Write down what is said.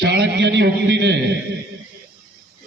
ચાણક્યની ઉક્તિને.